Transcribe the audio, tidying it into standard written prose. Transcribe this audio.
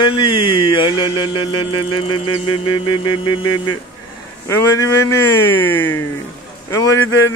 Ali. Alah, alah, alah, alah, alah, alah, alah, alah, alah, alah, alah. Mama di mana? Mama di.